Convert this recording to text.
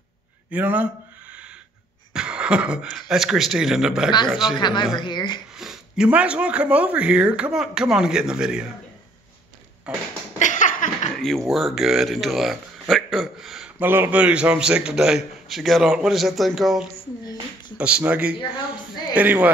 You don't know? That's Christina in the background. Might as well come over here. You might as well come over here. Come on, come on and get in the video. Oh. You were good until I... My little booty's homesick today. She got on, what is that thing called? Snuggie. A Snuggie? You're homesick. Anyway.